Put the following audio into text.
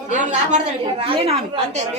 దేవుడు కాపాడతాడు. నేను ఆమె. అంతే.